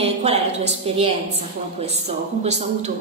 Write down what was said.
Qual è la tua esperienza con questo autore?